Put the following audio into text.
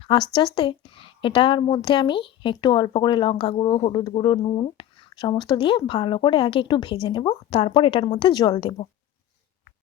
আস্তে আস্তে এটার মধ্যে আমি একটু অল্প করে লঙ্কা গুঁড়ো, হলুদ গুঁড়ো, নুন সমস্ত দিয়ে ভালো করে আগে একটু ভেজে নেব, তারপর এটার মধ্যে জল দেব।